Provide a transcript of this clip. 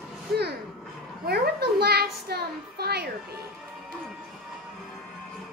Where would the last fire be?